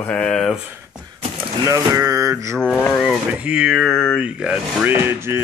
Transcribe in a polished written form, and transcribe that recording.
Have another drawer over here. You got bridges.